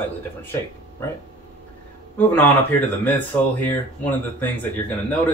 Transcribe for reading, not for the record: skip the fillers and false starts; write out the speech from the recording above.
Slightly different shape, right? Moving on up here to the midsole here, one of the things that you're going to notice